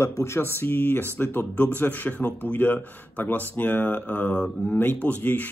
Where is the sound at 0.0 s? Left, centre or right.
Left.